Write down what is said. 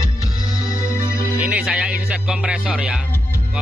Ini saya insert kompresor ya.